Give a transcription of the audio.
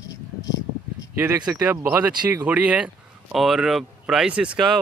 ये देख सकते हैं आप, बहुत अच्छी घोड़ी है और प्राइस इसका।